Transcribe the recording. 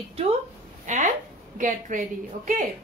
To and get ready, okay?